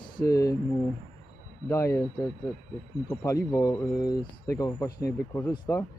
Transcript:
mu daje to paliwo, z tego właśnie jakby korzysta.